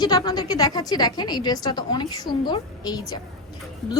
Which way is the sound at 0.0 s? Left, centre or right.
Centre.